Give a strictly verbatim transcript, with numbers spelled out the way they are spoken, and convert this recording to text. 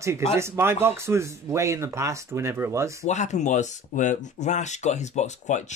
Because this my box was way in the past whenever it was. What happened was where Rash got his box quite